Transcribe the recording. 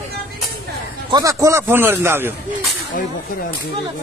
कता कसलाई फोन गरिदिनु अब यो?